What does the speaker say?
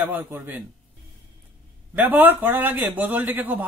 ব্যবহার করবেন। ব্যবহার করার আগে বোতলটিকে খুব